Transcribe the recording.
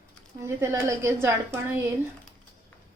म्हणजे त्याला लगेच जाडपणा येईल.